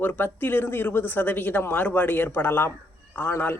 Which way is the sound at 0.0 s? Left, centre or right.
Left.